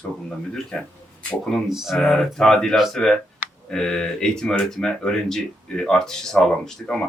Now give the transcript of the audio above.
Okulunda müdürken okulun tadilatı ve eğitim öğretime öğrenci artışı sağlamıştık ama.